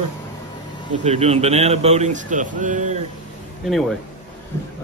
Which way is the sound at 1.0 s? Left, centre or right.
Centre.